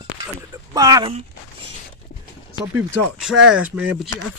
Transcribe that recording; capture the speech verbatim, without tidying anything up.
Under the bottom. Some people talk trash, man, but you, I